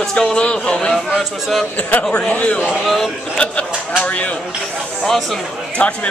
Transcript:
What's going on, homie? Not much. What's up? How are you? Hello. How are you? Awesome. Talk to me.